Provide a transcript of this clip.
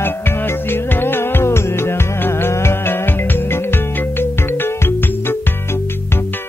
Ngasirau dangan.